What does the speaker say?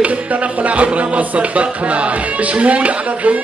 التنقل عمرنا ما صدقنا. شهود على الظروف.